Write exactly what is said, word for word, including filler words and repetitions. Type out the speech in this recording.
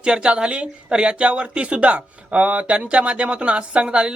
चर्चा झाली. तर याच्यावरती सुद्धा त्यांच्या माध्यमातून असं सांगण्यात आलेलं.